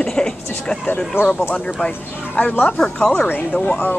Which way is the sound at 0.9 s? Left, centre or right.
Left.